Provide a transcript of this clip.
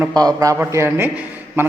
Property అండి. మన.